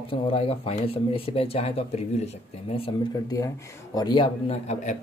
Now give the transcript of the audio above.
Option और आएगा final submit. इससे पहले चाहें तो आप प्रीव्यू ले सकते हैं। मैंने सबमिट कर दिया है और ये आप अपना अब ऐप।